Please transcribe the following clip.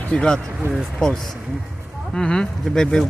Lat w Polsce. Nie? Gdyby był.